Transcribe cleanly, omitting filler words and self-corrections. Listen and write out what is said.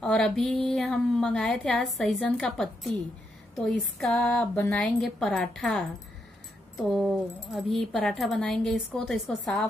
और अभी हम मंगाए थे आज सहजन का पत्ती, तो इसका बनाएंगे पराठा। तो अभी पराठा बनाएंगे इसको, तो इसको साफ।